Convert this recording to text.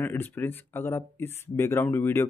Experience. अगर आप इस बैकग्राउंड वीडियो।